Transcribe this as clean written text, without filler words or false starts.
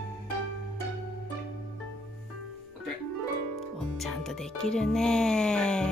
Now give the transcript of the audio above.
お、ちゃんとできるね。